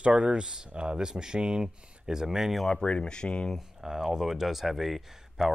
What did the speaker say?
Starters, this machine is a manual operated machine, although it does have a power.